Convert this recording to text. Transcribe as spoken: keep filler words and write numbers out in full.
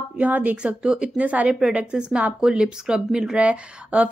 यहाँ देख सकते हो इतने सारे प्रोडक्ट्स, इसमें आपको लिप स्क्रब मिल रहा है।